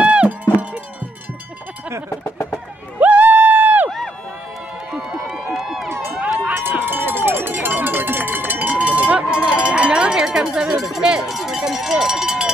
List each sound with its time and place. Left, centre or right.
0.0 s cowbell: right
3.0 s crowd: right
4.9 s run: centre
6.5 s run: right
9.3 s cowbell: right